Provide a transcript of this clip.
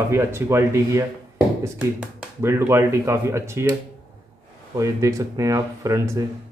काफ़ी अच्छी क्वालिटी की है, इसकी बिल्ड क्वालिटी काफ़ी अच्छी है। और ये देख सकते हैं आप फ्रंट से।